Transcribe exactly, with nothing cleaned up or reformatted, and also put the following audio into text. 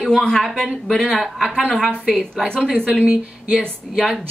It won't happen, but then I, I kind of have faith. Like something is telling me, yes, yeah.